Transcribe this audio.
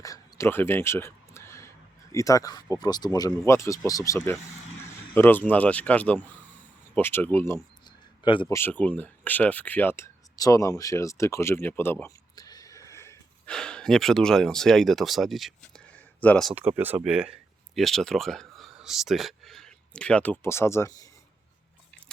Trochę większych. I tak po prostu możemy w łatwy sposób sobie rozmnażać każdy poszczególny krzew, kwiat, co nam się tylko żywnie podoba. Nie przedłużając, ja idę to wsadzić. Zaraz odkopię sobie jeszcze trochę z tych kwiatów, posadzę.